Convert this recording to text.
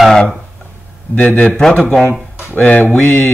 the protocol we